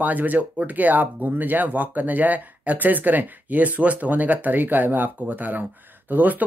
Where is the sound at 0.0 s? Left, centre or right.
Right.